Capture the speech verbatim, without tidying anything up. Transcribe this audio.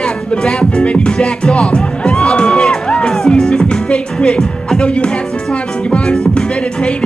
In the bathroom and you jacked off. That's how it went. M Cs just get fake quick. I know you had some time, so your rhymes premeditated.